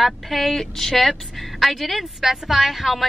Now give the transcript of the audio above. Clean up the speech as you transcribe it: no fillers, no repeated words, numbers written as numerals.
Rape chips. I didn't specify how much.